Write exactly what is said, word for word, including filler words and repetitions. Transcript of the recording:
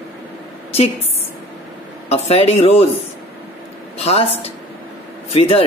Chicks, a fading rose, fast withered.